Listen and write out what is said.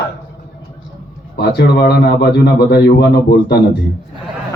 પાછળવાળાના આ બાજુના બધા યુવાનો બોલતા નથી.